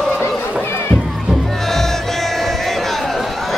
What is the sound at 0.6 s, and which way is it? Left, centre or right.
Music, left.